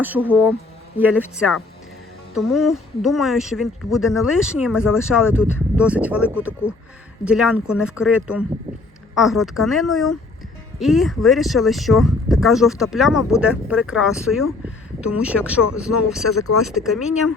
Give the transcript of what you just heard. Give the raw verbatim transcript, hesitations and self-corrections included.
Нашого ялівця. Тому думаю, що він тут буде не лишній. Ми залишали тут досить велику таку ділянку, не вкриту агротканиною. І вирішили, що така жовта пляма буде прикрасою, тому що якщо знову все закласти камінням,